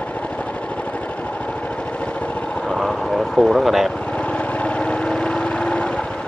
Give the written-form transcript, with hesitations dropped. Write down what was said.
Khu rất là đẹp.